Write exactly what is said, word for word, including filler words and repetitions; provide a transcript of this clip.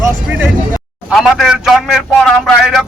আমাদের জন্মের পর আমরা এরকম।